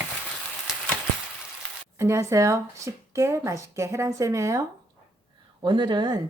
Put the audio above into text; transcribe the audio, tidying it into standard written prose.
안녕하세요. 쉽게 맛있게 해란쌤이에요. 오늘은